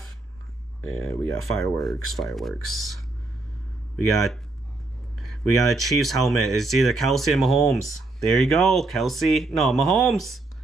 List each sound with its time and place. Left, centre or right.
0.8 s speech: right
1.4 s speech: centre
5.2 s speech: centre